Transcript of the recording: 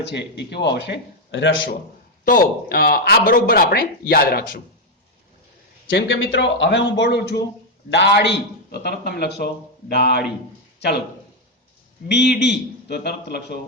છે એ કેવો આવશે? હ્રસ્વ. તો આ બરોબર આપણે યાદ રાખશું. જેમ કે મિત્રો, હવે હું બોલું છું ડાળી, તો તરત તમે લખશો ડાળી. ચાલો, બીડી, તો તરત લખશો.